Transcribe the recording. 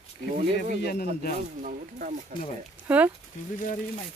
हो? दुब्लिबारि माइ।